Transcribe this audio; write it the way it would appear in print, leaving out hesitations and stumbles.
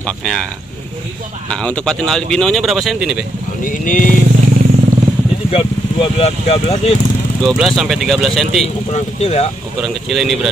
Paknya. Nah, untuk patin albinonya berapa senti nih, Be? Ini 12 13 nih. 12 sampai 13 senti. Ukuran kecil ya. Ukuran kecil ini.